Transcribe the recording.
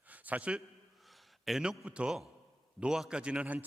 사실 에녹부터 노아까지는 한